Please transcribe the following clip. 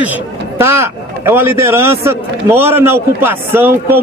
Tá, é uma liderança, mora na ocupação.